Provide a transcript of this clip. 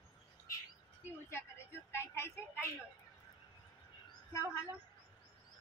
ઊંચા કરે જો, કાંઈ થાય છે? કાંઈ ન થાય. જાઓ, હાલો.